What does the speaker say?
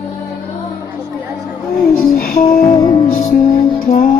There's a house built.